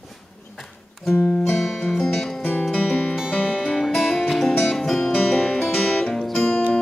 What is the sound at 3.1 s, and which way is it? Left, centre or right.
Music, centre.